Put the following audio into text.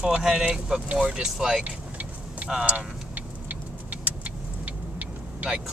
Full headache, but more just like